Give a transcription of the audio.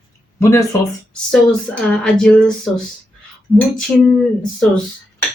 Bu ne sos? Sos, acılı sos. Bu Çin sos.